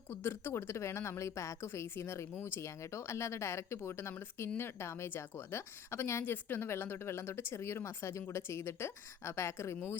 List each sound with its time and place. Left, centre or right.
0.1 s speech: left